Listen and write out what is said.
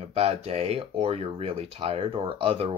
A bad day, or you're really tired, or otherwise.